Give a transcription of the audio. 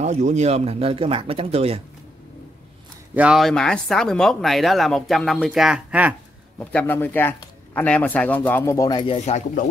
Nó dũa nhôm nè nên cái mặt nó trắng tươi à. Rồi mã 61 này đó là 150k ha, 150k. Anh em mà xài gọn gọn mua bộ này về xài cũng đủ.